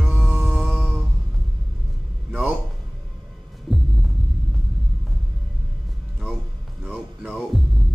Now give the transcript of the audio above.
No. No, no, no.